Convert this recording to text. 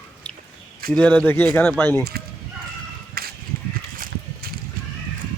সিরিয়ালে দেখি এখানে পাইনি।